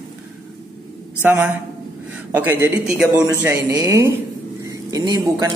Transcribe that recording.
Sama. Oke, jadi 3 bonusnya ini bukan.